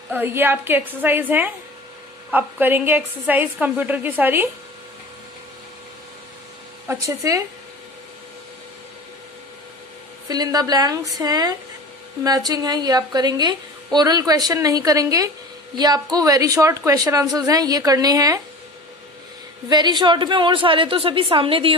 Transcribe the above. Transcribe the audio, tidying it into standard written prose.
ये आपकी एक्सरसाइज है, आप करेंगे एक्सरसाइज कंप्यूटर की सारी अच्छे से। Fill in the blanks हैं, मैचिंग है, ये आप करेंगे। ओरल क्वेश्चन नहीं करेंगे, ये आपको very short question answers हैं, ये करने हैं। वेरी शॉर्ट में और सारे तो सभी सामने दिए।